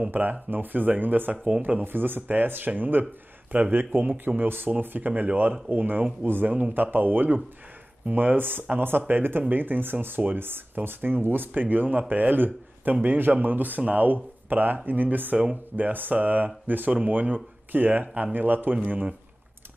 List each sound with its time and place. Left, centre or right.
0.1 s speech: right